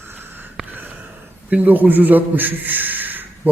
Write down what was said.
1963.